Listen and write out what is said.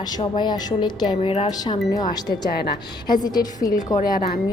সবাই আসলে ক্যামেরার সামনেও আসতে চায় না, হেজিটেট ফিল করে। আর আমি।